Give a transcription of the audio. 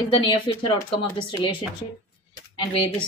Is the near future outcome of this relationship and where this